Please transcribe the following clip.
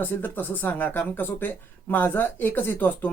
असेल तर तसं सांगा, कारण कसं होते, माझा एकच हेतू असतो.